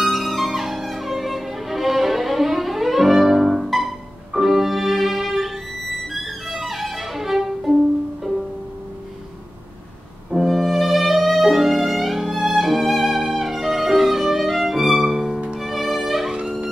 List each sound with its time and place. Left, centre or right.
0.0 s music: centre
6.1 s violin: centre
10.3 s music: left
10.7 s violin: centre
15.6 s music: centre